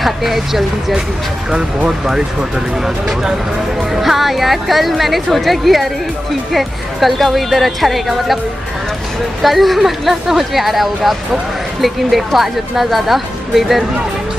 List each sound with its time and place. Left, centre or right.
0.0 s speech: centre
4.0 s speech: centre
9.4 s speech: centre